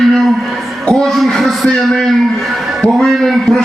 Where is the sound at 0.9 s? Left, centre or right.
Centre.